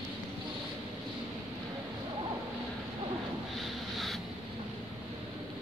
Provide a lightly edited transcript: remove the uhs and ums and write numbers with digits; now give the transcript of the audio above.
(no speech)